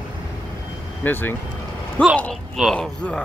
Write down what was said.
Missing.